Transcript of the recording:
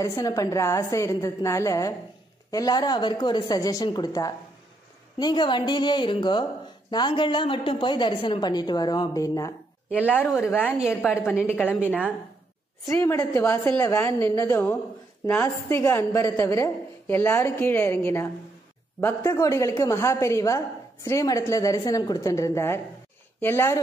தரிசனம் பண்ற ஆசை இருந்ததுனால எல்லாரும் அவருக்கு ஒரு சஜஷன் கொடுத்தா. நீங்க வண்டியிலேயே இருங்கோ, நாங்கள்லாம் மட்டும் போய் தரிசனம் பண்ணிட்டு வரோம் அப்படின்னா. எல்லாரும் ஒரு வேன் ஏற்பாடு பண்ணிட்டு கிளம்பினா. ஸ்ரீமடத்து வாசல்ல வேன் நின்னதும் நாஸ்திக அன்பரை தவிர எல்லாரும் கீழே இறங்கினா. பக்த கோடிகளுக்கு மகா பெரியவா ஸ்ரீமடத்துல தரிசனம் கொடுத்துட்டு இருந்தார். எல்லாரும்.